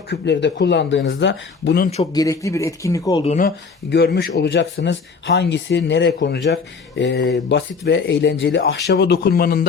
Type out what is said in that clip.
Küpleri de kullandığınızda bunun çok gerekli bir etkinlik olduğunu görmüş olacaksınız. Hangisi nereye konacak? Basit ve eğlenceli. Ahşaba dokunmanın da.